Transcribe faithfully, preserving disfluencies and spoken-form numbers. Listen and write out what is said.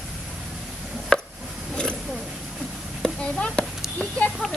এবার কি কেক হবে?